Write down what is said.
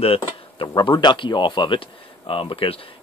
The rubber ducky off of it, because